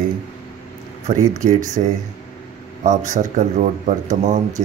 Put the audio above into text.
Farid gate से आप circle road पर तमाम।